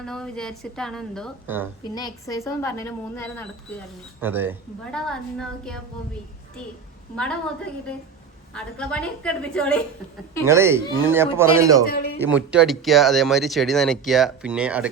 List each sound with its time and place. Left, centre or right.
0.0 s speech: centre
2.0 s a woman's voice: centre
4.2 s speech: centre
7.2 s speech: centre
10.4 s a man's voice: centre
11.9 s speech: left
12.2 s speech: centre